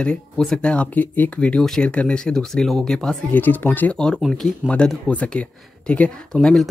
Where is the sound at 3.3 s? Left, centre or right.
Left.